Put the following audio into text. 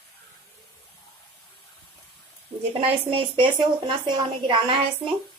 जितना इसमें स्पेस है उतना सेव हमें गिराना है इसमें।